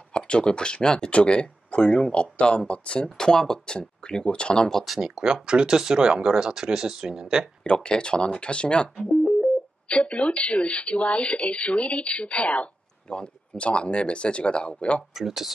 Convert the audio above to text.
앞쪽을 보시면 이쪽에 볼륨 up down 버튼, 통화 버튼, 그리고 전원 버튼이 있고요. 블루투스로 연결해서 들으실 수 있는데 이렇게 전원을 켜시면 The Bluetooth device is ready to pair. 이런 음성 안내 메시지가 나오고요. 블루투스.